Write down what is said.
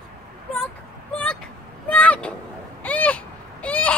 Rock, rock, rock.